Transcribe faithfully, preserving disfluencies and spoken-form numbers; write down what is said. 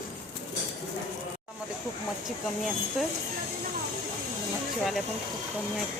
मध्ये खूप मच्छी कमी असते, मच्छीवाल्या पण खूप कमी आहेत.